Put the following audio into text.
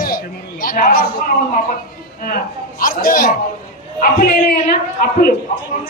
అప్పులు ఏమైనా అప్పులు.